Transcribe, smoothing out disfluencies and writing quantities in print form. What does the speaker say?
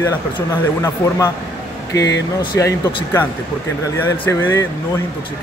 De las personas de una forma que no sea intoxicante, porque en realidad el CBD no es intoxicante.